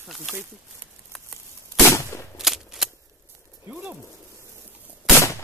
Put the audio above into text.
Fucking safety. Few of them.